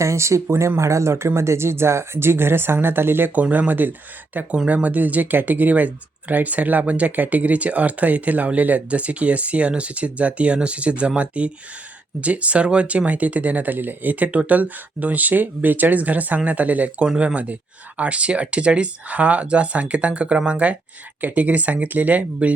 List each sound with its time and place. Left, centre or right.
0.0 s speech: right
3.4 s speech: right